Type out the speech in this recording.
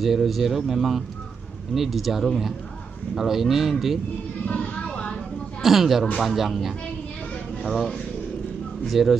00 memang ini di jarum ya. Kalau ini di jarum panjangnya. Kalau 0.